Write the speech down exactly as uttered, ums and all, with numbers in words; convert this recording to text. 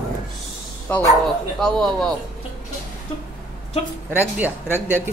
पाओ आओ पाओ आओ आओ। रख दिया रख दिया।